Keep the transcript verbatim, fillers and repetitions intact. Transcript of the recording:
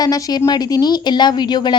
Share ಮಾಡಿದ್ದೀನಿ. ಎಲ್ಲ ವಿಡಿಯೋಗಳ.